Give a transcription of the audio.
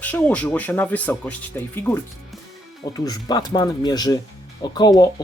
Przełożyło się na wysokość tej figurki. Otóż Batman mierzy około